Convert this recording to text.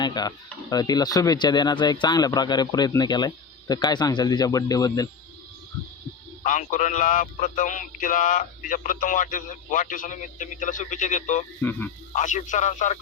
नाही का, तिला शुभेच्छा देण्याचा एक चांगल्या प्रकारे प्रयत्न केला आहे. तर काय सांगशाल तिच्या बड्डेबद्दल? अंकुरणला प्रथम तिला तिच्या प्रथम वाढदिवसानिमित्त मी तिला शुभेच्छा देतो. हम्म, हम्म. अशीच सरांसारखं.